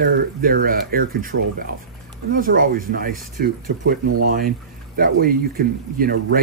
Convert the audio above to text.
Their air control valve. And those are always nice to put in line. That way you can, you know,